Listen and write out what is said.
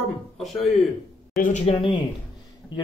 I'll show you. Here's what you're going to need. You're